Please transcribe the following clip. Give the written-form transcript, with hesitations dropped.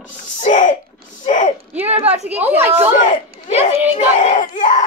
Shit! Shit! You're about to get killed. Oh my god! Shit! He hasn't even got Shit! Yeah!